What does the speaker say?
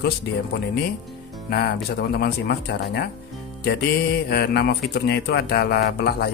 Di handphone ini. Nah, bisa teman-teman simak caranya. Jadi nama fiturnya itu adalah belah layar.